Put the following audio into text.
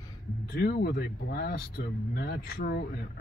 Dew with a blast of natural and